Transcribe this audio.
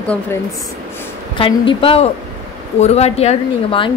இருக்கும் ஃப்ரெண்ட்ஸ். கண்டிப்பாக ஒரு வாட்டியாவது நீங்கள் வாங்கி.